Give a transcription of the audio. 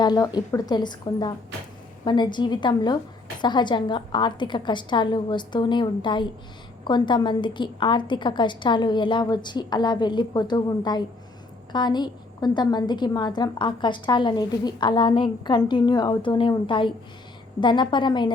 ఇప్పుడు తెలుసుకుందాం. మన జీవితంలో సహజంగా ఆర్థిక కష్టాలు వస్తూనే ఉంటాయి. కొంతమందికి ఆర్థిక కష్టాలు ఎలా వచ్చి అలా వెళ్ళిపోతూ ఉంటాయి. కానీ కొంతమందికి మాత్రం ఆ కష్టాలు అనేటివి అలానే కంటిన్యూ అవుతూనే ఉంటాయి. ధనపరమైన.